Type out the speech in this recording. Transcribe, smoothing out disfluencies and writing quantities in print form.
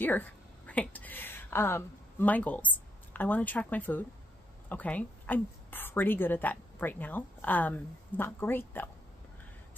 Year, right? My goals. I want to track my food. Okay. I'm pretty good at that right now. Not great though.